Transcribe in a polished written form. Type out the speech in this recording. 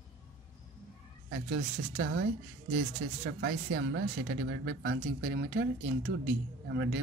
Actual স্ট্রেসটা হয় যে স্ট্রেসটা পাইছি আমরা সেটা divide by punching perimeter into d। আমরা।